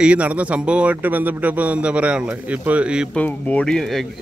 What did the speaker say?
ഈ നടന്ന സംഭവമായിട്ട് ബന്ധപ്പെട്ടപ്പോൾ എന്താ പറയാനുള്ളത്? ഇപ്പോൾ ബോഡി